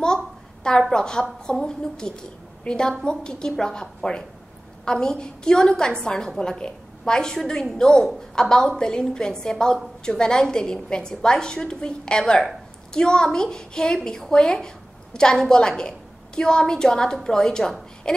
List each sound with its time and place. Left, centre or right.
0.7 s a woman's voice: centre